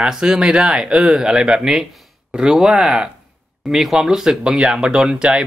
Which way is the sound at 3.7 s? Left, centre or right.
Centre.